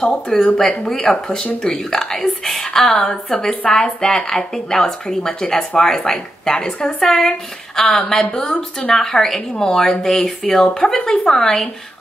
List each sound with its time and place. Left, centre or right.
0.0 s speech: centre
3.1 s speech: left
8.4 s speech: left
8.9 s speech: centre